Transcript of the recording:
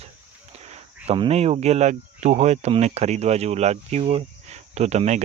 તમને યોગ્ય લાગતું હોય, તમને ખરીદવા જેવું લાગતું હોય તો તમે.